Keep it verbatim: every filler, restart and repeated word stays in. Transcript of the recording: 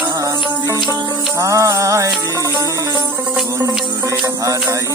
কান্দি, হায় রে বন্ধুরে হারাই।